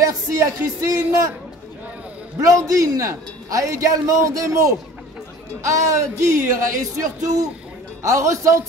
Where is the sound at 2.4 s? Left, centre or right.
Right.